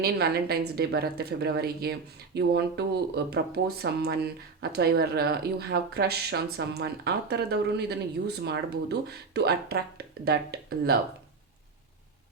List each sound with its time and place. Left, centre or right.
0.0 s speech: right